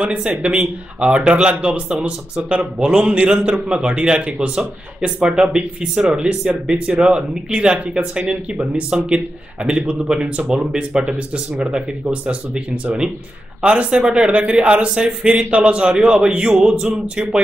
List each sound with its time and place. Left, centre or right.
0.0 s a man's voice: centre